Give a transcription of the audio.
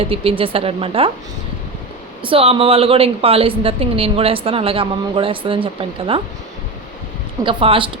తిప్పించేశారనమాట. So అమ్మ వాళ్ళు కూడా ఇంక పాలు వేసిన తర్వాత ఇంక నేను కూడా వేస్తాను, అలాగే అమ్మమ్మ కూడా వేస్తుందని చెప్పాను కదా. ఇంకా ఫాస్ట్.